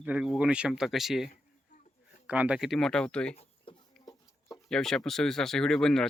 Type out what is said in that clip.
उगवण्याची क्षमता कशी आहे, कांदा किती मोठा होतोय, याविषयी आपण सविस्तर असा व्हिडिओ बनवणार.